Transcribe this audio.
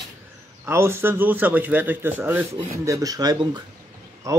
Austernsoße, aber ich werde euch das alles unten in der Beschreibung